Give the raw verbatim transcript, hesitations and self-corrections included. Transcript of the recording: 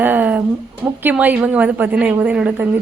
முக்கியமாக இவங்க வந்து பார்த்திங்கன்னா இவங்க தான் என்னோடய தங்கச்சி.